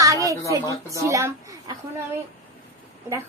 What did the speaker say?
আগে এক্সাইটেড ছিলাম, এখন আমি দেখো।